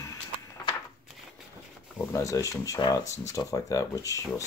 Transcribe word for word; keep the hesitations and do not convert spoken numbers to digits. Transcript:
Organization charts and stuff like that, which you'll